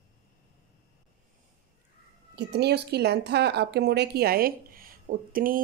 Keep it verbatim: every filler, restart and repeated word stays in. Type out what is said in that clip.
जितनी उसकी लेंथ आपके मूढ़े की आए उतनी।